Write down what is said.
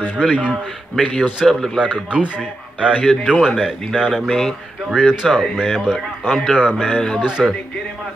It's really you making yourself look like a goofy out here doing that. You know what I mean? Real talk, man. But I'm done, man. This a.